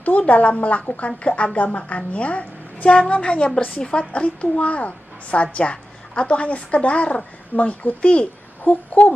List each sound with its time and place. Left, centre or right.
0.0 s a woman's voice: left